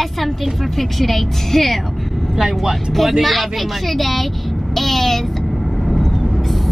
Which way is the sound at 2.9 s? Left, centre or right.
Centre.